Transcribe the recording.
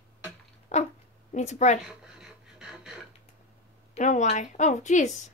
Oh, need some bread. I don't know why. Oh, jeez.